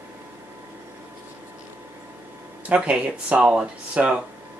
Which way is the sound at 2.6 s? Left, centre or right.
Centre.